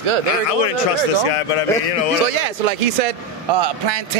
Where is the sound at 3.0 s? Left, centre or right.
Right.